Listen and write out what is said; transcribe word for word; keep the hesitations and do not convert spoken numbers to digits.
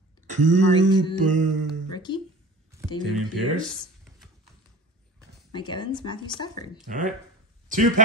Cooper. Rookie. Dameon Dameon Pierce. Pierce. Mike Evans, Matthew Stafford. All right. Two.